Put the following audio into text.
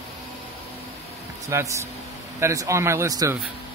So that is on my list of